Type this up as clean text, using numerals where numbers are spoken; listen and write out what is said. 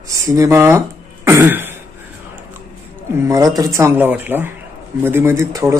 Cinema मला तर चांगला वाटला. मध्ये मध्ये थोडं.